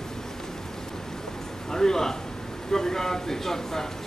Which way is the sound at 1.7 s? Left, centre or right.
Centre.